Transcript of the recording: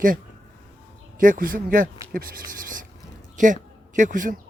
Gel. Gel kuzum gel. Gel pis, pis, pis, pis. Gel. Gel kuzum.